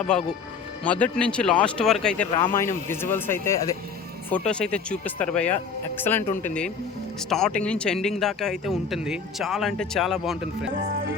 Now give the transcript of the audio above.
బాగు. మొదటి నుంచి లాస్ట్ వరకు అయితే రామాయణం విజువల్స్ అయితే అదే ఫొటోస్ అయితే చూపిస్తారు భయ్య. ఎక్సలెంట్ ఉంటుంది. స్టార్టింగ్ నుంచి ఎండింగ్ దాకా అయితే ఉంటుంది. చాలా అంటే చాలా బాగుంటుంది ఫ్రెండ్స్.